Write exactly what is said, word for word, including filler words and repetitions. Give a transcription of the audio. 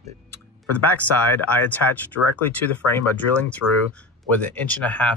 For the back side, I attached directly to the frame by drilling through with an inch and a half.